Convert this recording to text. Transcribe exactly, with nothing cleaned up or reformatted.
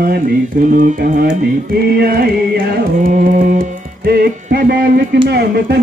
कहानी सुनो कहानी किया हो। एक था बालक नाम था।